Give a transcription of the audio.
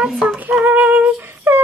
That's okay.